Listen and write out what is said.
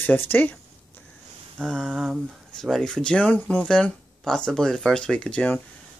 50. It's ready for June, move in, possibly the first week of June.